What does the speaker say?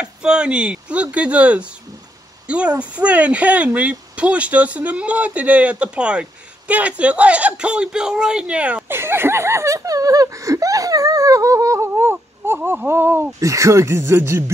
Funny. Look at us. Your friend Henry pushed us in the mud today at the park. That's it. I'm calling Bill right now. Clark is such a